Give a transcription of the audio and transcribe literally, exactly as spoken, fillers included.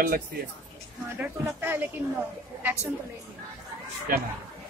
लगती है? हाँ, डर तो लगता है, लेकिन एक्शन तो लेंगे। क्या नाम है?